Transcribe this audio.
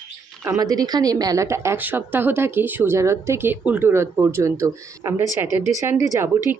আমাদের এখানে মেলাটা এক সপ্তাহ থাকে, সোজা রথ থেকে উল্টো রথ পর্যন্ত। আমরা স্যাটারডে সানডে যাবো ঠিক।